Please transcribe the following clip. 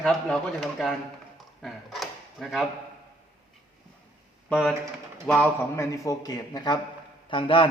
ครับเราก็จะทำการ นะครับ เปิดวาล์วของ manifold gate นะครับ ทางด้าน